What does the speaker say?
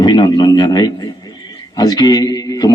অভিনন্দন জানাই। আজকে।